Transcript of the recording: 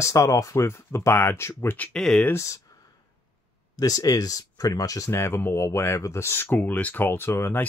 Let's start off with the badge, which is, this is pretty much just Nevermore, whatever the school is called. So a nice